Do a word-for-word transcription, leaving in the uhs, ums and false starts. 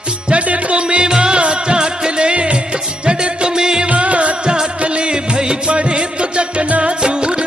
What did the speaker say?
चढ़े तो मेवा चाख ले, चढ़े तो मेवा चाख ले, भई पड़े तो चकना चूर।